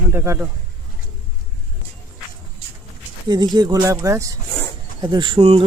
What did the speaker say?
ওটা কাটো। এদিকে গোলাপ গাছ এত সুন্দর।